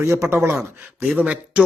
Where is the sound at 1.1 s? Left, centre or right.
Centre.